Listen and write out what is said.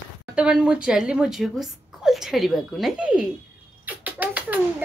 ବର୍ତ୍ତମାନ ମୁଁ ଚାଲିଲି ମୋ ଝିଅକୁ ସ୍କୁଲ ଛାଡ଼ିବାକୁ, ନାଇଁ?